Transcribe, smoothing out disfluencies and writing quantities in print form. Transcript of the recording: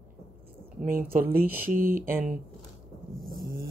I mean Felici and.